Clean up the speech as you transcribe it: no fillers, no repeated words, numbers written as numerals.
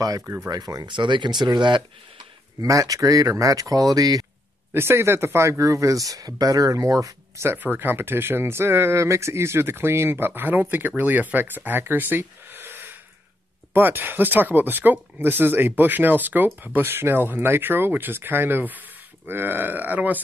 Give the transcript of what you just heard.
5 groove rifling. So they consider that match grade or match quality. They say that the 5 groove is better and more set for competitions. It makes it easier to clean, but I don't think it really affects accuracy. But let's talk about the scope. This is a Bushnell scope, Bushnell Nitro, which is kind of, I don't want to